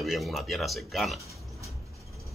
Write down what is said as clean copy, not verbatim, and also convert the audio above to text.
Vive en una tierra cercana.